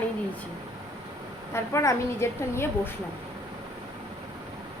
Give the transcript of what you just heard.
দিয়েছি, তারপর আমি নিজেরটা নিয়ে বসলাম।